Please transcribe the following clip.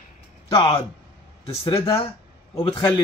تقعد تسردها وبتخلي.